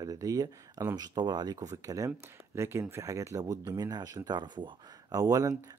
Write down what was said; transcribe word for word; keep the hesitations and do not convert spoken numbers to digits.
الإعدادية. أنا مش هطول عليكم في الكلام، لكن في حاجات لابد منها عشان تعرفوها. أولا.